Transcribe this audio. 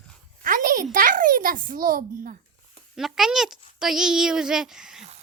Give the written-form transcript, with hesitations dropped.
А не Дарина злобна. Наконец-то її вже.